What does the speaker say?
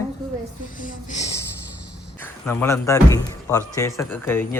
നമ്മളെന്താക്കി, പർച്ചേസൊക്കെ കഴിഞ്ഞ്.